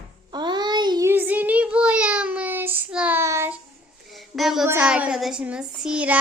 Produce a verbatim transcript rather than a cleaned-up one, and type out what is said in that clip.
Ay, yüzünü boyamışlar. Ben Bulut boyamadım. arkadaşımız Hira.